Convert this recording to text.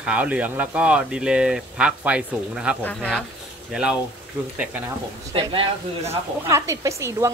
ขาวเหลืองแล้วก็ delay พักไฟสูงนะครับผมนะฮะเดี๋ยวเราดู step กันนะครับผม step แรกก็คือนะครับผม ลูกค้าติดไป4ดวง